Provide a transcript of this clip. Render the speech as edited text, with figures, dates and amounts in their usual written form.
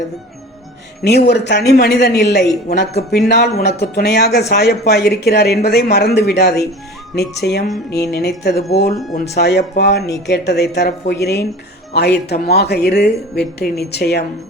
நீ ஒரு தனி மனிதன் இல்லை. உனக்கு பின்னால் உனக்கு துணையாக சாயப்பா இருக்கிறார் என்பதை மறந்து விடாதே. நிச்சயம் நீ நினைத்தது போல் உன் சாயப்பா நீ கேட்டதை தரப்போகிறேன். ஆயத்தமாக இரு, வெற்றி நிச்சயம்.